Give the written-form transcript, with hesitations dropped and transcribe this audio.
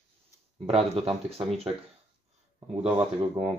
Brat do tamtych samiczek. Budowa tego gołąbka.